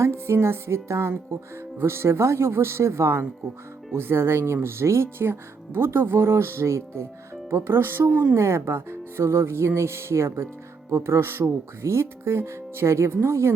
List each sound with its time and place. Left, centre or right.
0.0 s speech: right
7.5 s speech: right
8.1 s a woman's voice: right
8.4 s speech: right